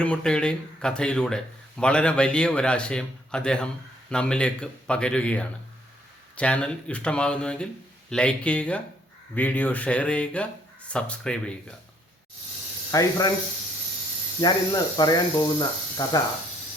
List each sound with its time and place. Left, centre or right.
0.0 s speech: centre
12.9 s speech: centre
14.4 s speech: centre